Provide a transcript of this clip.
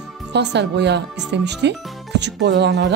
Pastel boya istemişti. Küçük boy olanlardan.